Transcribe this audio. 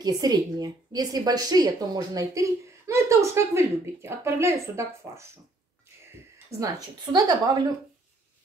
Средние. Если большие, то можно и 3. Но это уж как вы любите. Отправляю сюда к фаршу. Значит, сюда добавлю.